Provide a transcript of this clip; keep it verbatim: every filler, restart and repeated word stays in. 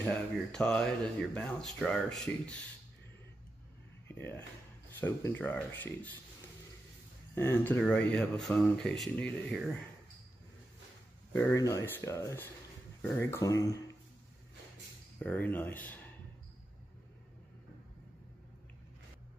You have your Tide and your Bounce dryer sheets. Yeah, soap and dryer sheets. And to the right you have a phone in case you need it here. Very nice, guys. Very clean. Very nice.